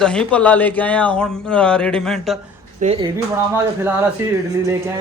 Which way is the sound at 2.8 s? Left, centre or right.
Centre.